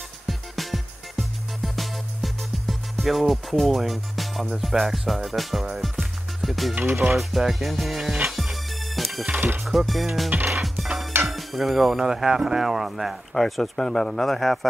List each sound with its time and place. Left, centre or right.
0.3 s music: centre
6.7 s music: right
7.2 s speech: centre
8.3 s music: centre
9.3 s music: right
9.7 s speech: centre
10.6 s music: centre
11.2 s speech: centre
13.3 s speech: centre